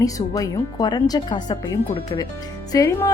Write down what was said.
சுவையும் குறைஞ்ச கசப்பையும் கொடுக்குது. செரிமான